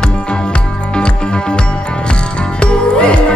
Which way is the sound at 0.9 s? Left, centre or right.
Left.